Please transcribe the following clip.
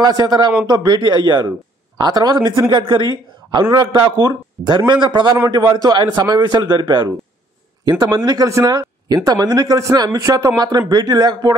సీతారామన్తో భేటీ అయ్యారు. ఆ తర్వాత నితిన్ గడ్కరీ, అనురాగ్ ఠాకూర్, ధర్మేంద్ర ప్రధాన్ వంటి వారితో ఆయన సమావేశాలు జరిపారు. ఇంతమందిని కలిసినా అమిత్ షాతో మాత్రం భేటీ లేకపోవడం.